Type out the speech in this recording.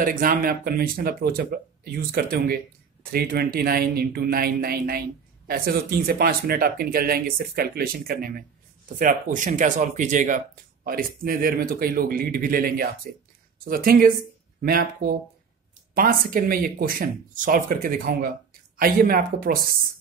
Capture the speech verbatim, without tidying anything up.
Exam में आप conventional approach use करते होंगे, three twenty nine into nine nine nine, ऐसे तो तीन से पाँच मिनट आपके निकल जाएंगे सिर्फ कैलकुलेशन करने में। तो फिर आप क्वेश्चन क्या सॉल्व कीजिएगा, और इतने देर में तो कई लोग लीड भी ले लेंगे आपसे। So the thing is, मैं आपको पाँच सेकेंड में ये क्वेश्चन सॉल्व करके दिखाऊंगा। आइए मैं आपको प्रोसेस।